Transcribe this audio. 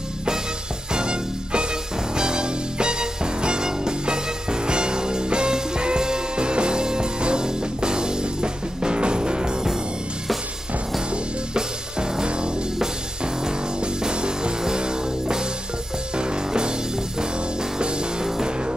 (no speech)